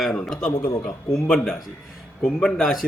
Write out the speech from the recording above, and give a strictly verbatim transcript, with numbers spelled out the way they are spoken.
അടുത്ത നമുക്ക് നോക്കാം കുംഭൻ രാശി. കുംഭൻ രാശി.